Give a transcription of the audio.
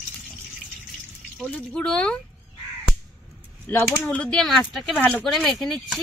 হলুদ গুঁড়ো, লবণ হলুদ দিয়ে মাছটাকে ভালো করে মেখে নিচ্ছি।